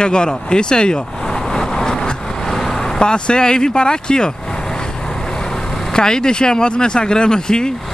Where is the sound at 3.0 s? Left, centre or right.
Left.